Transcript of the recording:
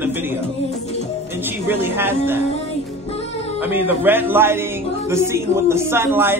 The video. And she really has that. I mean, the red lighting, the scene with the sunlight.